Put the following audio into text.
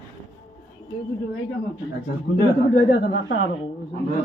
আচ্ছা, কোন জায়গা? রাস্তা। আমরা।